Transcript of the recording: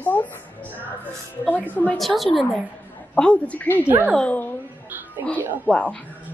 Oh, I could put my children in there. Oh, that's a great idea. Oh, thank you. Wow.